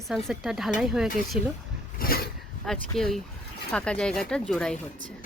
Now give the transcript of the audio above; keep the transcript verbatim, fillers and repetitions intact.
সানসেটটা ঢালাই হয়ে গেছিলো, আজকে ওই ফাঁকা জায়গাটা জোড়াই হচ্ছে।